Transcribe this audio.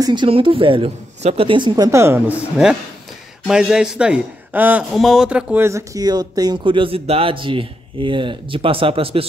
Sentindo muito velho, só porque eu tenho 50 anos, né? Mas é isso daí. Uma outra coisa que eu tenho curiosidade de passar para as pessoas.